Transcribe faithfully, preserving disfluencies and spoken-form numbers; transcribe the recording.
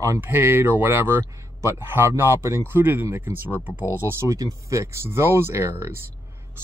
Unpaid or whatever, but have not been included in the consumer proposal, so we can fix those errors.